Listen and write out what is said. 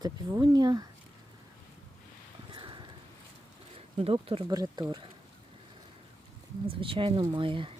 Півонія доктор Бретор. Звичайно, має.